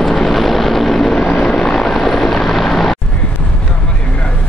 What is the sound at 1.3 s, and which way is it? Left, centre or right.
Vehicle, centre.